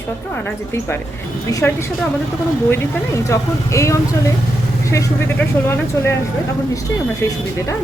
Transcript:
জিনিসপত্র আনা যেতেই পারে। বিষয়টির সাথে আমাদের তো কোনো বৈরিতা নেই। যখন এই অঞ্চলে সেই সুবিধাটা 16 আনা চলে আসবে, তখন নিশ্চয়ই আমরা সেই সুবিধাটা।